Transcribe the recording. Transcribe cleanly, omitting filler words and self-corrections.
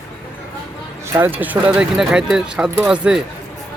450 টাকা কিনে খাইতে সাধ্য আছে?